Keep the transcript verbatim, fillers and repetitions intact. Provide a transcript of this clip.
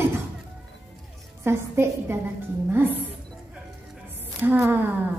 とさせていただきます。さあ。